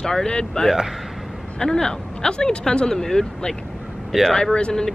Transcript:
Started, but I don't know. I also think it depends on the mood. Like, if driver isn't in a